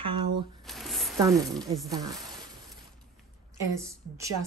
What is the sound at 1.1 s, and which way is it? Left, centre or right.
Speech, centre.